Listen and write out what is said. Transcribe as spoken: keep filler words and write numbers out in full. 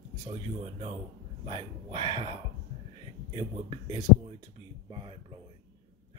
So you will know, like, wow, it would be, it's going to be mind-blowing.